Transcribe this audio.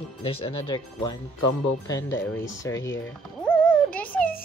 There's another one, Combo Panda eraser here. Ooh, this is.